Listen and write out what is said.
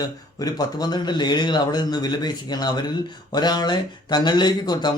ഒരു 10-12 ലേഡികൾ അവിടെ നിന്ന് വിലപേശിക്കണം. അവരിൽ ഒരാളെ തങ്ങളിലേക്ക്.